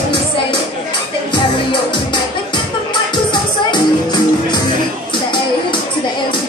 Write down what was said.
Say, then karaoke night, but then the mic was on sing. To the A, to the N.